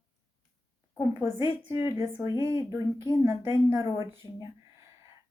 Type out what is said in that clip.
Композицію для своєї доньки на день народження.